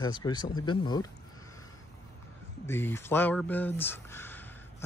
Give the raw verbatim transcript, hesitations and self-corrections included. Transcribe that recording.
Has recently been mowed. The flower beds.